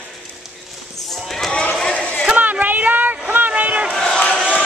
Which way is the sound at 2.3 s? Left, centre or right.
Right.